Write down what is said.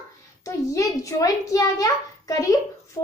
तो ये ज्वाइन किया गया करीब।